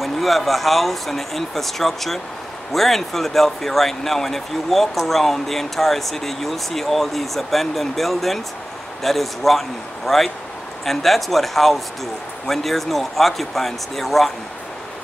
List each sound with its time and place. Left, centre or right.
0.0 s speech: centre